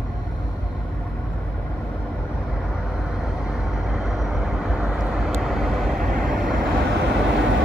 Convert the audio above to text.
(no speech)